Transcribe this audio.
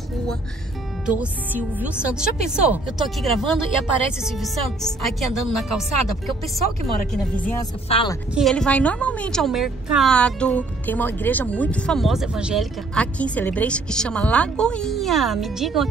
Rua do Silvio Santos. Já pensou? Eu tô aqui gravando e aparece o Silvio Santos aqui andando na calçada, porque o pessoal que mora aqui na vizinhança fala que ele vai normalmente ao mercado. Tem uma igreja muito famosa evangélica aqui em Celebration que chama Lagoinha. Me digam.